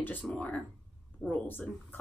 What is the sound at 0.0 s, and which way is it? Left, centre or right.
Speech, left.